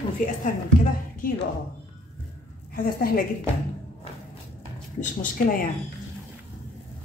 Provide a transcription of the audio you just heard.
وفي أسهل من كده؟ كيلو اهو، حاجة سهلة جدا، مش مشكلة يعني.